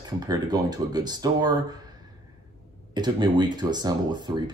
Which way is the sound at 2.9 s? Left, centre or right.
Centre.